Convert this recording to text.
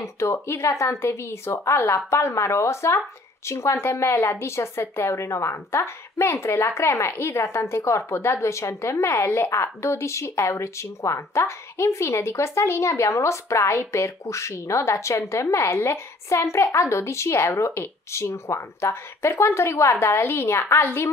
Idratante viso alla palmarosa 50 ml a 17,90 euro, mentre la crema idratante corpo da 200 ml a 12,50 euro. Infine di questa linea abbiamo lo spray per cuscino da 100 ml sempre a 12,50 euro. Per quanto riguarda la linea al limone,